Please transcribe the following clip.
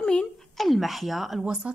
من المحيا الوسط.